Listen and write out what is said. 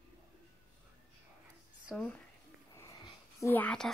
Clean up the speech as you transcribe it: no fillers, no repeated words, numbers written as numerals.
So. Ja, das.